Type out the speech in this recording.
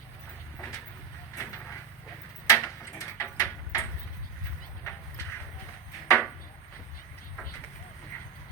(no speech)